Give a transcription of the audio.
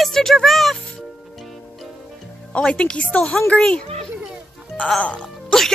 Mr. Giraffe! Oh, I think he's still hungry. Oh, look.